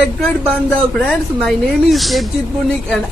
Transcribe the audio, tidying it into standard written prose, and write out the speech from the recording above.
Great Banda friends, my name is Debjit Bonik and